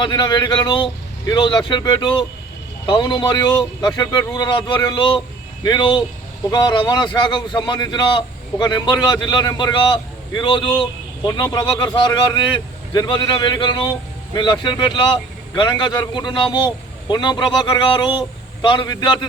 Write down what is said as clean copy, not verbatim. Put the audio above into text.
జన్మదిన వేడుకలను ఈరోజు లక్సెట్టిపేట టౌన్ మరియు లక్సెట్టిపేట రూరల్ ఆధ్వర్యంలో నేను ఒక రవాణా శాఖకు సంబంధించిన ఒక నెంబర్గా, జిల్లా నెంబర్గా ఈరోజు పొన్నం ప్రభాకర్ సార్ గారి జన్మదిన వేడుకలను మేము లక్షలపేటలో ఘనంగా జరుపుకుంటున్నాము. పొన్నం ప్రభాకర్ గారు తాను విద్యార్థి.